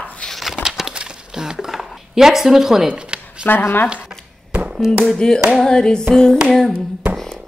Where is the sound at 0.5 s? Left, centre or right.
Centre.